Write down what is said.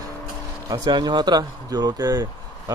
Hace años atrás, yo lo que